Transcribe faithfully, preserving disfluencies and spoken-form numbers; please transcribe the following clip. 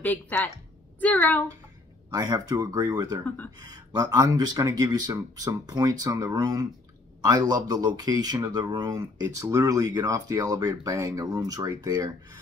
Big fat zero. I have to agree with her. Well, I'm just gonna give you some, some points on the room. I love the location of the room. It's literally, you get off the elevator, bang, the room's right there.